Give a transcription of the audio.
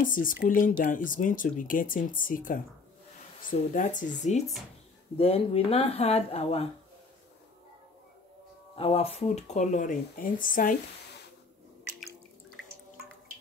Once it's cooling down, it's going to be getting thicker. So that is it. Then we now add our food coloring inside.